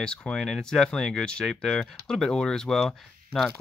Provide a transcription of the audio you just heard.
Nice coin, and it's definitely in good shape there. A little bit older as well. Not